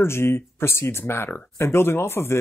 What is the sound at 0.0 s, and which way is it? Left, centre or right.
Speech, left.